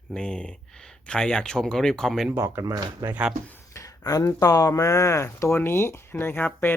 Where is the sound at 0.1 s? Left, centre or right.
Centre.